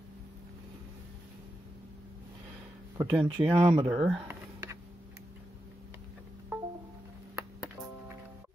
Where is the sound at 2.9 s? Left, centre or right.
Centre.